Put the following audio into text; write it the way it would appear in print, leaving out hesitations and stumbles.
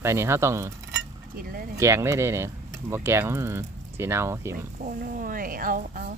ไปนี่เราต้อง กินเลย แกงได้เด้เนี่ยบ่แกงมันสีเน่าสิ โค้หน่อยเอา